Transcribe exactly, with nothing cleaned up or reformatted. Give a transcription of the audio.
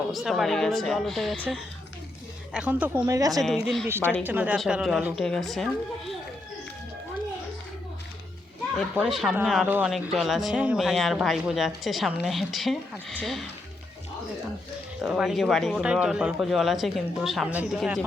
অবস্থা হয়ে গেছে। বাড়িগুলো জল উঠে গেছে। এখন তো কমে গেছে, মানে দুই দিন বৃষ্টি হচ্ছে না যার বাড়িগুলোতে সব কারণে। জল উঠে গেছে। এরপরে সামনে আরও অনেক জল আছে। মেয়ে আর ভাইপো যাচ্ছে সামনে হেঁটে। হাঁটছে দেখুন। তো এই যে বাড়িগুলো অল্প অল্প জল আছে, কিন্তু সামনের দিকে যে।